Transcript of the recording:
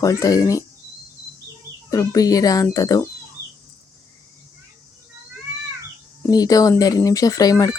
ಹಾಕ್ಕೊಳ್ತಾಯಿದ್ದೀನಿ ರುಬ್ಬಿರೋ ಅಂಥದ್ದು. ನೀಟಾಗಿ ಒಂದೆರಡು ನಿಮಿಷ ಫ್ರೈ ಮಾಡ್ಕೊಂಡು.